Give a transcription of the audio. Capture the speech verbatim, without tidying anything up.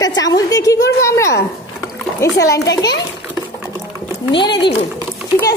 একটা চামচ দিয়ে কি করবো আমরা, এই স্যালাইনটাকে নেড়ে দিব, ঠিক আছে।